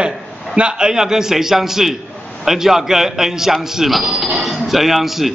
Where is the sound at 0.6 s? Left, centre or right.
Centre.